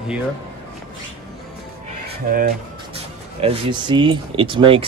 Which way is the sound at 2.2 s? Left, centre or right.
Right.